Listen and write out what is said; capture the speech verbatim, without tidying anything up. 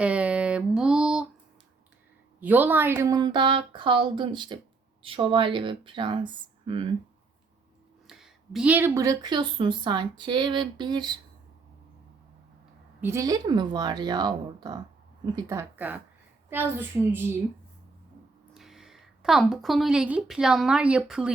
Ee, bu yol ayrımında kaldın işte, şövalye ve prens. Hmm. Bir yeri bırakıyorsun sanki ve bir birileri mi var ya orada? Bir dakika. Biraz düşüneceğim. Tamam, bu konuyla ilgili planlar yapılıyor.